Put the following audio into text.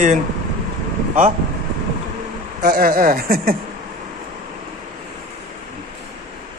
Ha?